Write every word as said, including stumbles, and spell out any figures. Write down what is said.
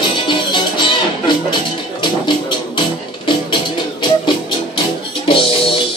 (no speech)